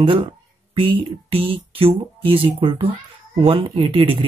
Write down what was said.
Angle PTQ is equal to 180 degree.